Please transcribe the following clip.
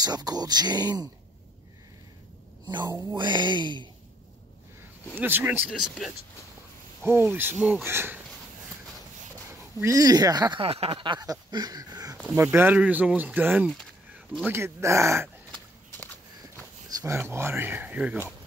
What's up, Goldchain? No way. Let's rinse this bitch. Holy smokes. Yeah. My battery is almost done. Look at that. Let's find water here. Here we go.